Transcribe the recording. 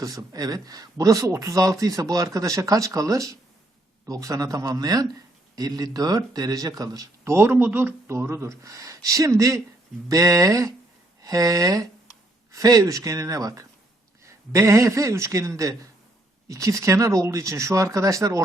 Kısım. Evet. Burası 36 ise bu arkadaşa kaç kalır? 90'a tamamlayan 54 derece kalır. Doğru mudur? Doğrudur. Şimdi B, H, F üçgenine bak. BHF üçgeninde ikizkenar olduğu için şu arkadaşlar.